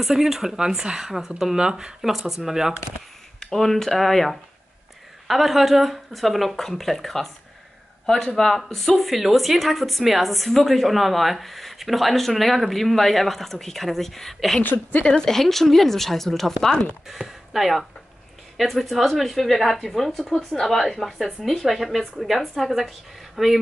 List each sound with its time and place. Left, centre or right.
0.0 s speech: centre
2.0 s speech: centre
3.3 s speech: centre
8.4 s speech: centre
14.6 s a woman's voice: left
15.0 s speech: centre
17.1 s speech: centre